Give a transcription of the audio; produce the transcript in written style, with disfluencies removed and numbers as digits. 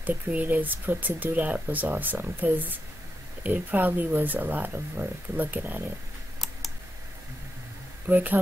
The creators put to do that was awesome, because it probably was a lot of work looking at it. We're